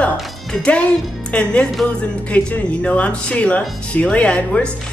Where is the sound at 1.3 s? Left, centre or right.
Centre.